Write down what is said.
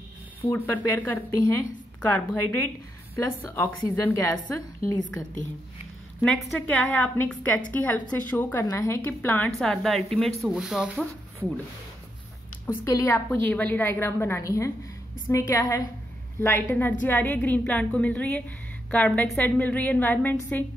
Food prepare करते हैं, carbohydrate plus oxygen gas release करते हैं। नेक्स्ट क्या है, आपने एक स्केच की हेल्प से शो करना है कि plants are the ultimate source of food. उसके लिए आपको ये वाली डायग्राम बनानी है। इसमें क्या है, लाइट एनर्जी आ रही है, ग्रीन प्लांट को मिल रही है, कार्बन डाइऑक्साइड मिल रही है एनवायरनमेंट से।